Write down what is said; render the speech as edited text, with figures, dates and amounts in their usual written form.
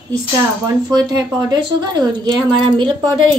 इसका 1/4 है powder sugar और ये हमारा मिल्क पाउडर।